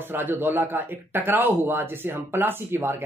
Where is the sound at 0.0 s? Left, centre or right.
Right.